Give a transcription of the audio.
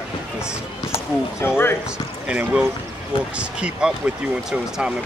the school clothes, and then we'll keep up with you until it's time to.